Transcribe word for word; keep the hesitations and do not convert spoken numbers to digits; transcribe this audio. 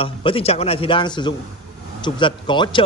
Với tình trạng con này thì đang sử dụng trục giật có trợ.